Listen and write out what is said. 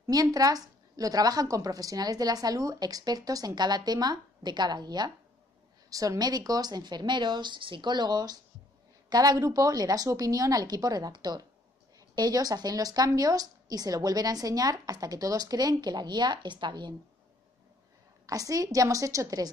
Mientras, lo trabajan con profesionales de la salud expertos en cada tema de cada guía. Son médicos, enfermeros, psicólogos. Cada grupo le da su opinión al equipo redactor. Ellos hacen los cambios y se lo vuelven a enseñar hasta que todos creen que la guía está bien. Así ya hemos hecho tres.